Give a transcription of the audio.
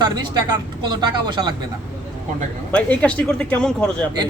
Service, টাকার কোনো টাকা পয়সা লাগবে না। ভাই, এই কাজটি করতে কেমন খরচ হয় আপনার?